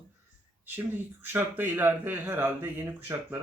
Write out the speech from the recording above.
Şimdiki kuşakta ileride herhalde yeni kuşaklara.